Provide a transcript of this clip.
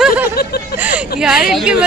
यार इनके।